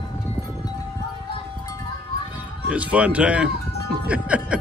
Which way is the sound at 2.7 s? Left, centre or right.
Centre.